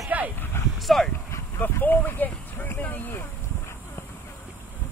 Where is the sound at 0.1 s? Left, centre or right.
Right.